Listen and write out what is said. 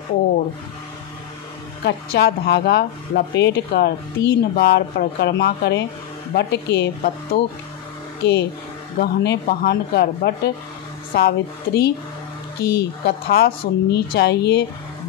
और कच्चा धागा लपेटकर 3 बार परिक्रमा करें। बट के पत्तों के गहने पहनकर वट सावित्री की कथा सुननी चाहिए।